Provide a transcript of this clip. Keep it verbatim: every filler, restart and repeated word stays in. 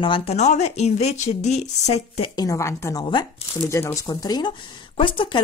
Novantanove invece di sette e novantanove, sto leggendo lo scontrino. Questo che